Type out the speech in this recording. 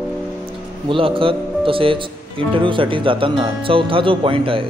मुलाखत तसेच इंटरव्ह्यूसाठी जाताना चौथा जो पॉईंट आहे.